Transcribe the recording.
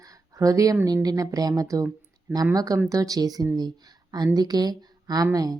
హృదయం నిండిన ప్రేమతో, నమ్మకంతో చేసింది. అందుకే ఆమె.